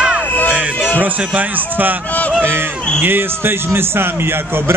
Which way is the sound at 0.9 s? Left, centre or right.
Right.